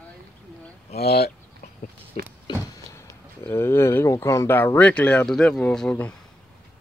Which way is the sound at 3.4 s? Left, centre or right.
Left.